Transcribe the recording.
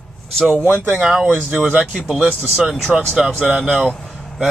So one thing I always do is I keep a list of certain truck stops that I know that